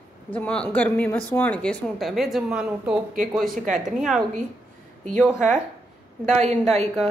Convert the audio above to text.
जमा गर्मी में सुहान के सूट है बे, जमा नू टॉप के, कोई शिकायत नहीं आओगी। यो है die and die का।